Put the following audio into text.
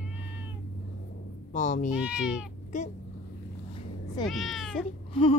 もみじくん。スリスリ。